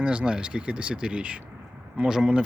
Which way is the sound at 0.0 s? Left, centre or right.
Centre.